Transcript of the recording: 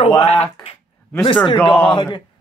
Whack, Mr. Gong.